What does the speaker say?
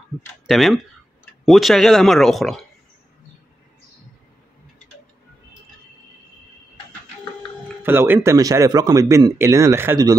تمام، وتشغلها مرة أخرى. فلو انت مش عارف رقم ال PIN اللي أنا دخلته.